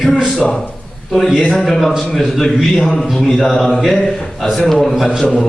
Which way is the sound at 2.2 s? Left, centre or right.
Centre.